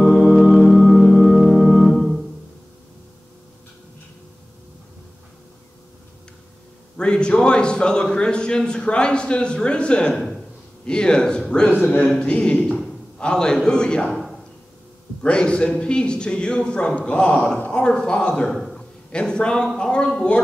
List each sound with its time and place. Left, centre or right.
0.0 s organ: centre
7.0 s a man's voice: centre
11.8 s speech: left
12.2 s speech: centre
15.2 s a man's voice: centre